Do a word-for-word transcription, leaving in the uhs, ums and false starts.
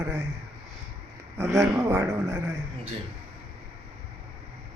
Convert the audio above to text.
आहे, अधर्म वाढवणार आहे. जी.